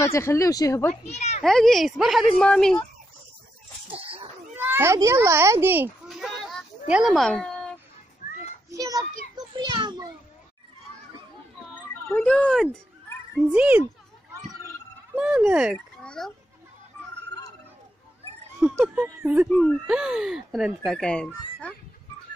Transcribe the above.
ما تخليوش يهبط. هادي صبر حبيب مامي، هادي يلا، هادي يلا مامي. ودود نزيد مالك؟ أنا ندفعك هادي.